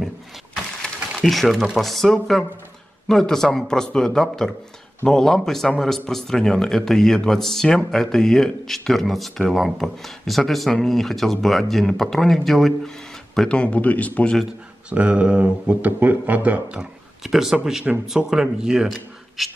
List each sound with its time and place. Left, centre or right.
0.8 s speech: centre; by 14.3 s left
14.9 s speech: centre
17.2 s speech: centre